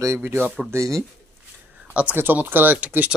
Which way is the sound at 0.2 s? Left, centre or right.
Right.